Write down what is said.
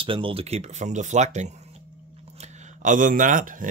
Spindle to keep it from deflecting. Other than that,